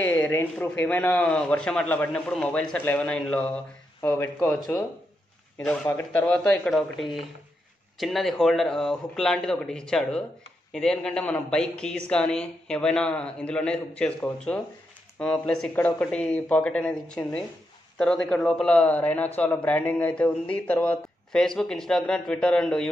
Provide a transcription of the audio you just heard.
Rain proof, ఏమైనా వర్షం అట్లా పడినప్పుడు మొబైల్స్ అట్లా ఏమైనా ఇందులో పెట్టుకోవచ్చు. ఇది ఒక పాకెట్. తర్వాత ఇక్కడ ఒకటి చిన్నది హోల్డర్ హుక్ లాంటిది ఒకటి ఇచ్చాడు. ఇదేంటంటే మనం బైక్ కీస్ కానీ ఏవైనా ఇందులోనే హుక్ చేసుకోవచ్చు. ప్లస్ ఇక్కడ ఒకటి పాకెట్ అనేది ఇచ్చింది. తర్వాత ఇక్కడ లోపల రైనాక్స్ వాళ్ళ బ్రాండింగ్ అయితే ఉంది. తర్వాత Facebook, Instagram, Twitter and